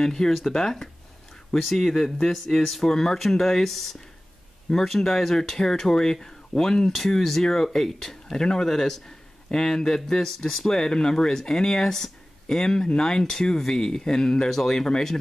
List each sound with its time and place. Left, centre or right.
0.0 s speech: left
4.8 s speech: centre
10.2 s speech: centre